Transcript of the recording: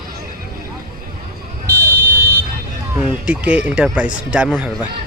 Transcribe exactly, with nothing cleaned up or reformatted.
T K enterprise, Diamond Harbour.